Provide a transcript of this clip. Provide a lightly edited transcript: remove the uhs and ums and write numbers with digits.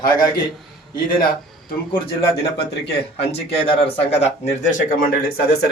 ಹಾಗಾಗಿ ಈ ದಿನ ತುಮಕೂರು ಜಿಲ್ಲಾ ದಿನಪತ್ರಿಕೆ ಹಂಚಿಕೆದಾರರ ಸಂಘದ ನಿರ್ದೇಶಕ ಮಂಡಳಿ ಸದಸ್ಯರ.